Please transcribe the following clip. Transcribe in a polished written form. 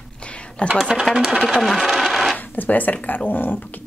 Las voy a acercar un poquito más. Les voy a acercar un poquito.